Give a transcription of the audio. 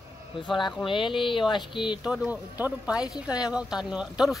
Fui falar com ele e eu acho que todo pai fica revoltado, todo